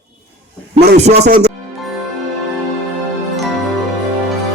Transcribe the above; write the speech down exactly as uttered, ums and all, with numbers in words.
നമ്മുടെ വിശ്വാസം.